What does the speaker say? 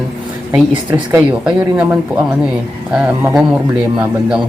Nai-stress kayo, kayo rin naman po ang ano eh, mapamroblema bandang.